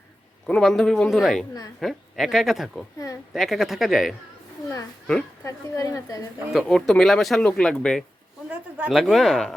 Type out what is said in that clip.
কোনো বান্ধবী বন্ধু নাই? না। হ্যাঁ, একা একা থাকো? হ্যাঁ। তো একা একা থাকা যায়? না। হুম? থাকতে পারি না তো একা একা। তো ওর তো মেলামেশার লোক লাগবে, লাগবে না?